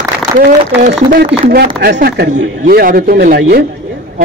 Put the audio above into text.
तो सुबह की शुरुआत ऐसा करिए, ये आदतों में लाइए।